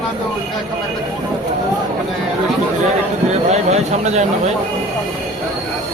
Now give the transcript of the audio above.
ভাই ভাই সামনে যায় না ভাই।